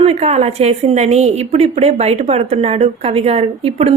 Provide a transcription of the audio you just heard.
అనామిక అలా చేసిందని ఇప్పుడిప్పుడే బయటపడుతున్నాడు కవిగారు. ఇప్పుడు.